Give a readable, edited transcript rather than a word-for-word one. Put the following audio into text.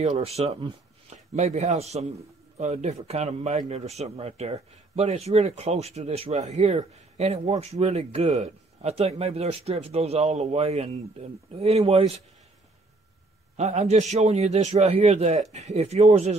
Or something. Maybe have some different kind of magnet or something right there. But it's really close to this right here, and it works really good. I think maybe their strips goes all the way. And anyways, I'm just showing you this right here, that if yours is